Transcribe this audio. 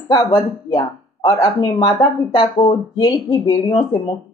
का वध किया और अपने माता पिता को जेल की बेड़ियों से मुक्त।